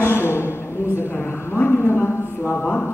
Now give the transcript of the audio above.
Музыка Рахманинова, слова.